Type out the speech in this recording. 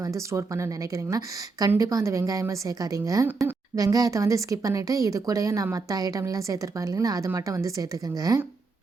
வந்து ஸ்டோர் பண்ண நினைக்கிறீங்கன்னா கண்டிப்பாக அந்த வெங்காயமே சேர்க்காதீங்க. வெங்காயத்தை வந்து ஸ்கிப் பண்ணிவிட்டு இது கூடயே நான் மற்ற ஐட்டம்லாம் சேர்த்துருப்பேன் இல்லைங்களா, அது மட்டும் வந்து சேர்த்துக்குங்க.